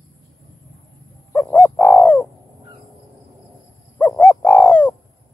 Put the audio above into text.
(no speech)